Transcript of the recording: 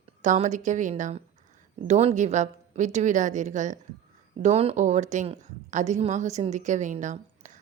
தாமதிக்க வேண்டாம். Don't give up. விட்டுவிடாதீர்கள். Don't overthink. அதிகமாக சிந்திக்க வேண்டாம்.